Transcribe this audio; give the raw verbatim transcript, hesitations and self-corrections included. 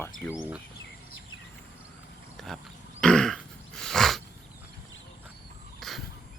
อยู่ ครับ